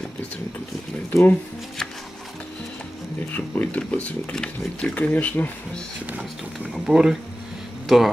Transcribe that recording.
Быстренько тут знайду. Якщо вийде быстренько їх знайти, звісно. Ось у нас тут набори. Так.